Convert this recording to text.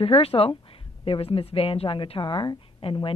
Rehearsal, there was Miss Vange on guitar and Wendy.